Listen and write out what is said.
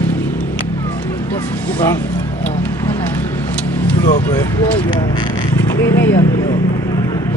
Bukan. Mana? Dulu gue. Oh iya. Ini ya, yo.